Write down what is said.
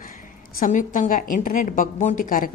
సంయుక్తంగా internet bug bounty కార్యక్రమం.